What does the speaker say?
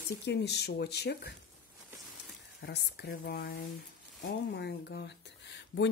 Мешочек. Раскрываем. Oh my God.